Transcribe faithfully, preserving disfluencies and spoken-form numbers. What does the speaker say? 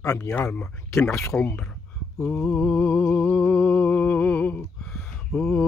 A mi alma que me asombra. Oh, oh.